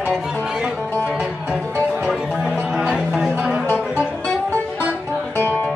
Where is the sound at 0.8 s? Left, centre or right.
Left.